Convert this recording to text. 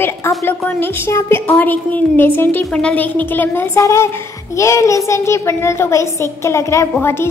फिर आप लोग को नेक्स्ट यहाँ पे और एक लेजेंडरी बंडल देखने के लिए मिल जा रहा है। ये लेजेंडरी बंडल तो गाइस देख के लग रहा है बहुत ही।